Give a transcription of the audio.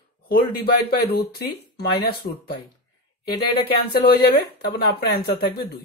Whole divide by root 3 minus root 5। এটা এটা cancel হয়ে যাবে, তারপরে আপনার অ্যান্সার থাকবে 2।